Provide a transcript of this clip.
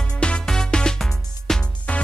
(no speech)